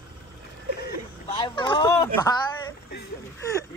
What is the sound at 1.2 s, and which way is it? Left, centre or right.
Speech, centre.